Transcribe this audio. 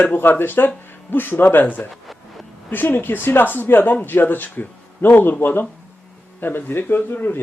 Bu kardeşler? Bu şuna benzer. Düşünün ki silahsız bir adam cihada çıkıyor. Ne olur bu adam? Hemen direkt öldürülür.